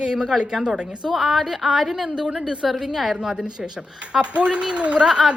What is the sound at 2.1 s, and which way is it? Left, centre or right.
Speech, right.